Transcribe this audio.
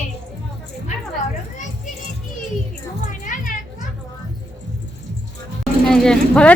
এই যে ভালো।